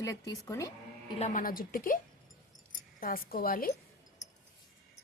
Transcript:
తీసుకొని ఇలా మన జుట్టుకి రాసుకోవాలి.